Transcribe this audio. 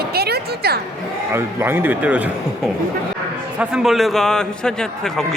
때려주자. 아, 왕인데 왜 때려줘? 사슴벌레가 효찬이한테 가고.